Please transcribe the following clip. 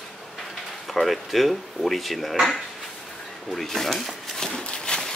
가레트 오리지널.